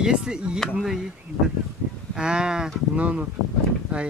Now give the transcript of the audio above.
Если, ну, да. А, ну-ну.